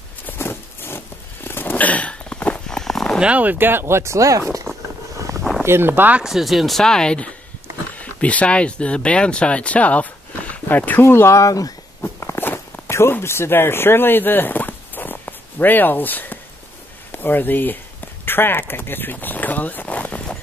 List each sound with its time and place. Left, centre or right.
0.3 s a sound: left; by 3.2 s centre
3.2 s speech: right
5.6 s speech: right
6.2 s speech: centre
7.9 s speech: left
11.0 s speech: left
12.0 s a sound: left
12.4 s walk: left
13.1 s speech: left
18.2 s a sound: left